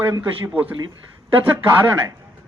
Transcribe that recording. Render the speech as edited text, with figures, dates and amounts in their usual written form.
कशी पोहोचली? त्याचं कारण आहे.